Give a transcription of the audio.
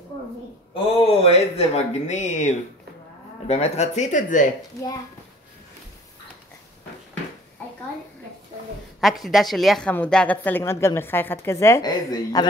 For me. או, איזה מגניב. באמת רצית את זה. Yeah. I got it yesterday. רק תדע שליה חמודה רצתה לקנות גם לך אחד כזה. איזה אבל